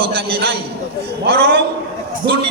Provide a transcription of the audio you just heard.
দেখে নাই, বরং দুর্নীতি।